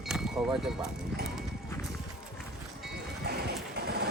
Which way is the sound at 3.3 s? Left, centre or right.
Right.